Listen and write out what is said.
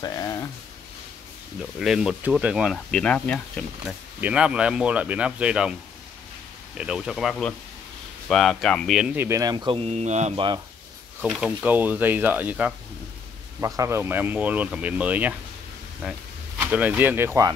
Sẽ đổi lên một chút đây các bạn, biến áp nhé. Đây, biến áp là em mua lại biến áp dây đồng để đấu cho các bác luôn. Và cảm biến thì bên em không câu dây dợ như các bác khác đâu, mà em mua luôn cảm biến mới nhá. Đấy. Cho nên riêng cái khoản.